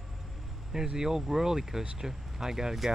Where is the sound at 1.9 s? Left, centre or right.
Centre.